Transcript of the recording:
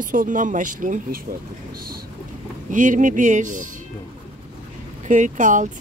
Solundan başlayayım. Hiç fark etmez. 21, 46.